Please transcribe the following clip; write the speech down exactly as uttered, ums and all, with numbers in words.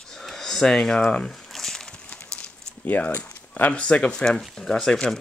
Saying, um, yeah, like, I'm sick of him. Got sick of him.